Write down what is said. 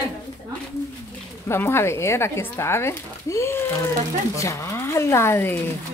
Vamos a ver, aquí está, ¿ve? Ya la de.